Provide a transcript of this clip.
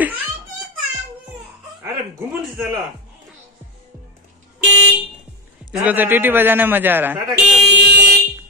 अरे घुमुन चलो। इसको तो टीटी बजाने मजा आ रहा है।